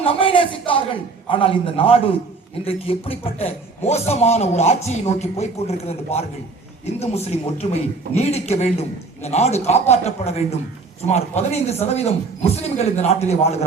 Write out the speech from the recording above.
நம்மை நேசித்தார்கள். ஆனால் இந்த நாடு இன்றைக்கு எப்படிப்பட்ட மோசமான ஒரு ஆட்சியை நோக்கி போய்க் கொண்டிருக்கிறது என்று பாருங்கள். இந்து முஸ்லிம் ஒற்றுமை நீடிக்க வேண்டும். இந்த நாடு காப்பாற்றப்பட வேண்டும். சுமார் 15% முஸ்லிம்கள் இந்த நாட்டிலே வாழுகிறார்கள்.